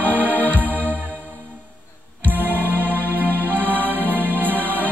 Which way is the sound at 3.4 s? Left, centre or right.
Right.